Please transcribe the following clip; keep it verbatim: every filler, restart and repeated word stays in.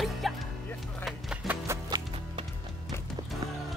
Yeah.